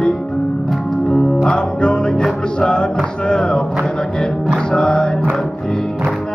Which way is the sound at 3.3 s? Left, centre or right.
Left.